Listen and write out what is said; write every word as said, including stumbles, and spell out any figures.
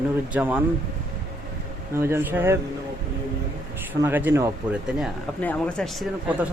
নুরুজ্জামান নুরুজ্জামান সাহেব, সোনাগাজী নবাবপুরে, তাই না? আপনি আমার কাছে আসছিলেন কত?